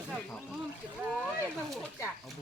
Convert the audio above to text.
โอ้ย บ่ฮู้จัก